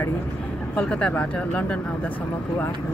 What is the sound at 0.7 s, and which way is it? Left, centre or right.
Speech, centre.